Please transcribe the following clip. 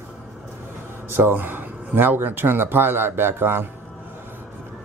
So now we're going to turn the Pilight back on.